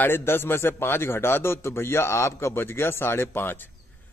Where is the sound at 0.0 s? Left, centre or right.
Left.